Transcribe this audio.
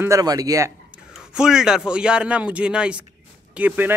अंदर बढ़ गया है, फुल डर। यार ना मुझे ना इसके पे ना।